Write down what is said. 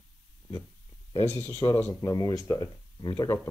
Ja en siis suoraan sanottuna muista, että mitä kautta.